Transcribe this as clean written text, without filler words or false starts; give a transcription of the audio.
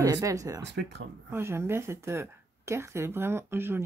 Elle est belle celle-là. Spectrum. Oh, j'aime bien cette carte, elle est vraiment jolie.